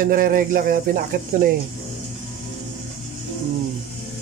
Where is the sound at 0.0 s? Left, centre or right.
Right.